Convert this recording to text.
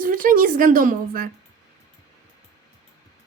Zwyczajnie jest randomowe.